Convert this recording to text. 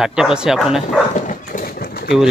છાંટ્યા પછી આપણને કેવું.